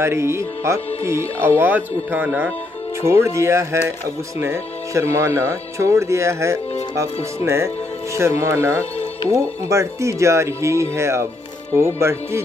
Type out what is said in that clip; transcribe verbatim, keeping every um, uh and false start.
हक की आवाज़ उठाना छोड़ दिया है अब उसने शर्माना, छोड़ दिया है अब उसने शर्माना। वो बढ़ती जा रही है अब, वो बढ़ती।